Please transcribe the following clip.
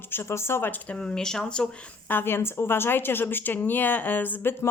Przeforsować w tym miesiącu, a więc uważajcie, żebyście nie zbyt